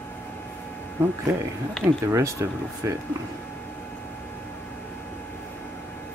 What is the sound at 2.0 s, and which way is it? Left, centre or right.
Speech, right.